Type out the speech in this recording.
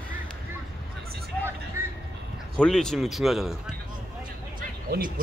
벌리 지금 중요하잖아요. 아니.